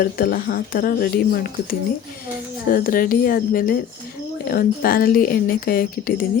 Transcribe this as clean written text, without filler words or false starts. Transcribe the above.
ಬರುತ್ತಲ್ಲ, ಆ ಥರ ರೆಡಿ ಮಾಡ್ಕೋತೀನಿ. ಸೊ ಅದು ರೆಡಿ ಆದಮೇಲೆ ಒಂದು ಪ್ಯಾನಲ್ಲಿ ಎಣ್ಣೆ ಕಾಯೋಕ್ಕಿಟ್ಟಿದ್ದೀನಿ.